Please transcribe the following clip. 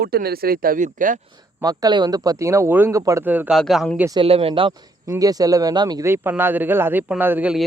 கூட்ட நெரிசலை தவிர்க்க மக்களை வந்து பார்த்திங்கன்னா ஒழுங்குபடுத்துவதற்காக அங்கே செல்ல வேண்டாம், இங்கே செல்ல வேண்டாம், இதை பண்ணாதீர்கள், அதை பண்ணாதீர்கள்.